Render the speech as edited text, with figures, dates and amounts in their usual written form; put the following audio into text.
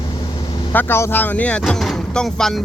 ถ้าเกาทางแบบนี้ต้องฟัน